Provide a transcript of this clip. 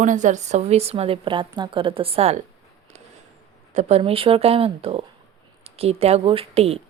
2026मध्ये प्रार्थना करत असाल तर परमेश्वर काय म्हणतो की त्या गोष्टी.